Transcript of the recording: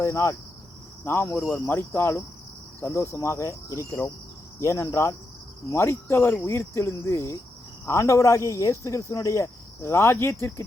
அதனால் நாம் ஒருவர் மரித்தாலும் சந்தோஷமாக இருக்கிறோம். ஏனென்றால் மரித்தவர் உயிர்த்தெழுந்து ஆண்டவராகிய இயேசு கிறிஸ்துவினுடைய ராஜ்யத்திற்கு.